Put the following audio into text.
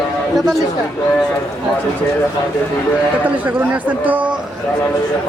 43টা। আচ্ছা, 43টা গরু নিয়ে আসছেন। তো।